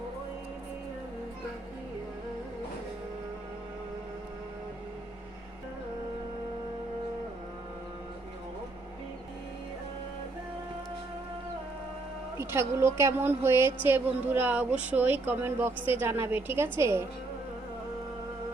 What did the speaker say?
পিঠাগুলো কেমন হয়েছে বন্ধুরা অবশ্যই কমেন্ট বক্সে জানাবে, ঠিক আছে?